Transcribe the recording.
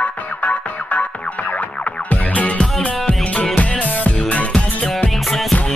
Work it harder, make it better, do it faster, makes us stronger.